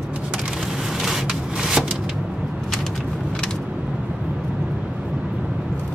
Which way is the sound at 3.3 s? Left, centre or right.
Centre.